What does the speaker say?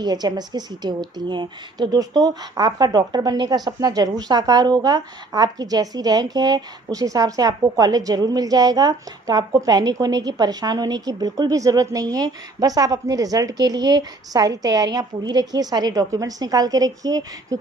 BHMS की सीटें होती हैं। तो दोस्तों, आपका डॉक्टर बनने का सपना ज़रूर साकार होगा। आपकी जैसी रैंक है उस हिसाब से आपको कॉलेज ज़रूर मिल जाएगा। तो आपको पैनिक होने की, परेशान होने की बिल्कुल भी ज़रूरत नहीं है। बस आप अपने रिज़ल्ट के लिए सारी तैयारियां पूरी रखिए, सारे डॉक्यूमेंट्स निकाल के रखिए, क्योंकि।